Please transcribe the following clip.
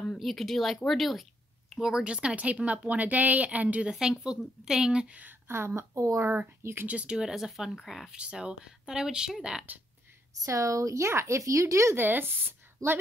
You could do like we're doing, where we're just going to tape them up one a day and do the thankful thing, or you can just do it as a fun craft. So I thought I would share that. So yeah, if you do this, let